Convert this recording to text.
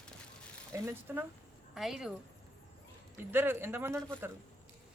ఎన్ని ఉంచుతున్నావు? 5. ఇద్దరు ఎంతమంది ఉండిపోతారు?